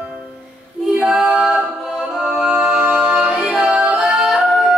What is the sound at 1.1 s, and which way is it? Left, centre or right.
A capella, centre.